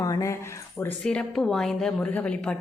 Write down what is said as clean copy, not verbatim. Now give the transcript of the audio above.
ஒரு சிறப்பு வாய்ந்த முருக வழிபாட்டு.